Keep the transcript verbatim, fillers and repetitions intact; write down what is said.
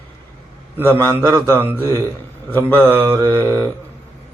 இந்த மந்திரத்தை வந்து ரொம்ப ஒரு.